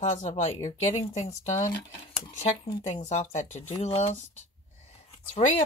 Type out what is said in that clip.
Positive light. You're getting things done. You're checking things off that to-do list. Three of